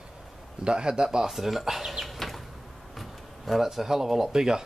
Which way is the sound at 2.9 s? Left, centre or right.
Centre.